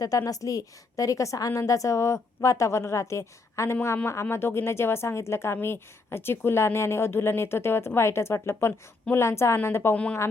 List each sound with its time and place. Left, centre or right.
0.3 s a woman's voice: left
9.9 s speech: left